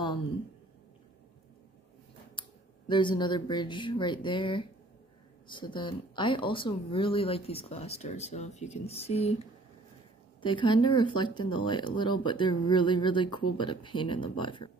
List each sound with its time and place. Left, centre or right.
2.9 s speech: centre